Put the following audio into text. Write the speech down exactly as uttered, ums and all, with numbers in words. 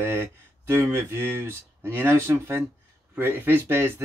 Beer, doing reviews, and you know something? If his beer's